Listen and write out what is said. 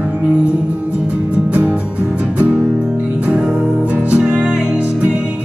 Me. You changed me.